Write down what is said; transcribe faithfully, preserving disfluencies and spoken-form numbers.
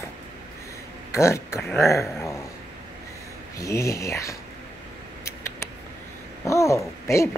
Good girl. Yeah. Oh, baby.